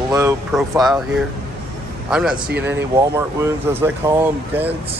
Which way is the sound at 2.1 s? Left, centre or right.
Centre.